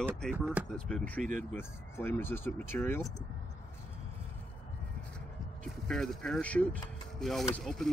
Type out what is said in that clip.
Toilet paper that's been treated with flame-resistant material. To prepare the parachute, we always open